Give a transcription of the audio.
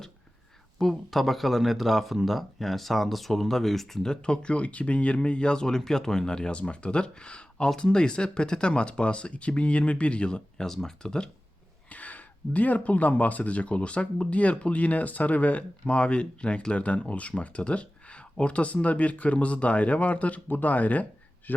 Bu tabakaların etrafında, yani sağında, solunda ve üstünde Tokyo 2020 Yaz Olimpiyat Oyunları yazmaktadır. Altında ise PTT Matbaası 2021 yılı yazmaktadır. Diğer puldan bahsedecek olursak bu diğer pul yine sarı ve mavi renklerden oluşmaktadır. Ortasında bir kırmızı daire vardır. Bu daire